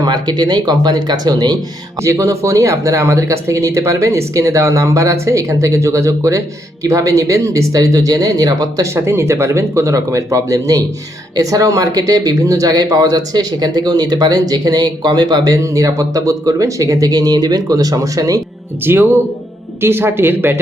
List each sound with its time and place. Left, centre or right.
0.0 s speech: right
2.0 s speech: right
8.8 s speech: right
15.6 s speech: right
18.9 s speech: right